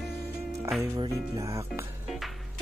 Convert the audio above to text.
Ivory black.